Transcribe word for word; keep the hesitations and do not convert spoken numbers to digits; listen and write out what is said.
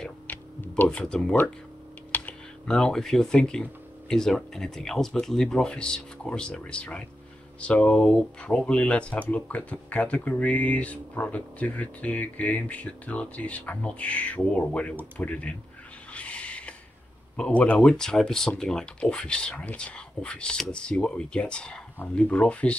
Both of them work. Now, if you're thinking, is there anything else but LibreOffice? Of course there is, right? So probably let's have a look at the categories: productivity, games, utilities. I'm not sure where I would put it in. But what I would type is something like Office, right? Office. Let's see what we get. On LibreOffice.